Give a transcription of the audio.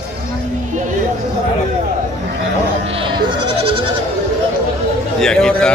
Y aquí está.